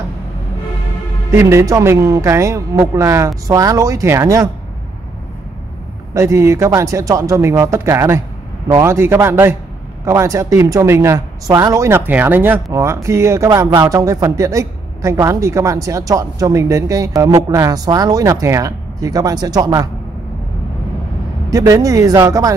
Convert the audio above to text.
Tìm đến cho mình cái mục là xóa lỗi thẻ nhá. Đây thì các bạn sẽ chọn cho mình vào tất cả này. Đó thì các bạn đây, các bạn sẽ tìm cho mình là xóa lỗi nạp thẻ này nhá. Đó, khi các bạn vào trong cái phần tiện ích thanh toán thì các bạn sẽ chọn cho mình đến cái mục là xóa lỗi nạp thẻ, thì các bạn sẽ chọn vào. Tiếp đến thì giờ các bạn